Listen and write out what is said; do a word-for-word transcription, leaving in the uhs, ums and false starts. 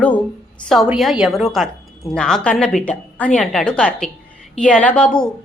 శౌర్య ఎవరో కాదు, నాకన్న బిడ్డ అని అంటాడు కార్తీక్. ఎలా బాబు?